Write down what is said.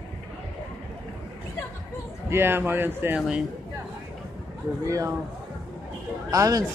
Yeah, Morgan Stanley. For real. I haven't.